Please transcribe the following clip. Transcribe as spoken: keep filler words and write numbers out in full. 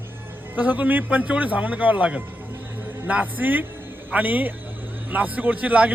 तसं तुम्ही पंचवटी सांगून करावं लागेल. नाशिक आणि नाशिकवरची लागली.